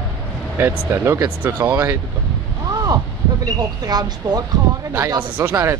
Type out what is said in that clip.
Jetzt, schau jetzt der Karren hinter dir. Ah, vielleicht hockt er auch im Sportkarren. Nein, also so schnell hat